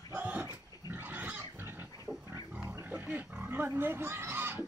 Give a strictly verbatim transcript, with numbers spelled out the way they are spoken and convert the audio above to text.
Okay, my nigga.